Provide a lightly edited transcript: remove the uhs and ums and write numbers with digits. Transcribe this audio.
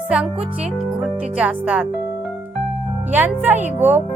संकुचित वृत्तीच्या असतात. यांचा इगो.